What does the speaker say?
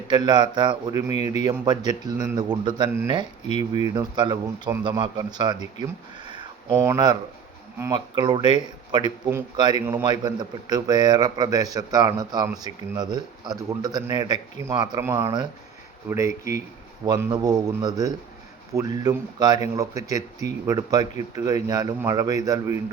അല്ലാത്ത ഒരു മീഡിയം ബഡ്ജറ്റിൽ നിന്നുകൊണ്ട് തന്നെ ഈ വീടും സ്ഥലവും സ്വന്തമാക്കാൻ സാധിക്കും. ഓണർ മക്കളുടെ പഠിപ്പും കാര്യങ്ങളുമായി ബന്ധപ്പെട്ട് വേറെ പ്രദേശത്താണ് താമസിക്കുന്നത്. അതുകൊണ്ട് തന്നെ ഇടയ്ക്ക് മാത്രമാണ് ഇവിടേക്ക് വന്നു പോകുന്നത്. പുല്ലും കാര്യങ്ങളൊക്കെ ചെത്തി വെടുപ്പാക്കിയിട്ട് കഴിഞ്ഞാലും മഴ പെയ്താൽ വീണ്ടും.